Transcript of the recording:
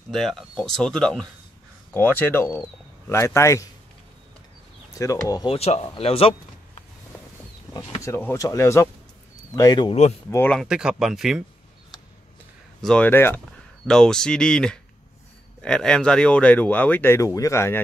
Đây ạ, có số tự động này, có chế độ lái tay, chế độ hỗ trợ leo dốc, chế độ hỗ trợ leo dốc đầy đủ luôn, vô lăng tích hợp bàn phím. Rồi đây ạ, đầu CD này, SM radio đầy đủ, AUX đầy đủ nhé cả nhà.